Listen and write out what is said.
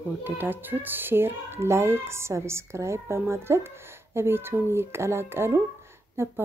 ከወደዳችሁት share፣ like፣ subscribe በማድረግ ቤቱን ይቀላቀሉ።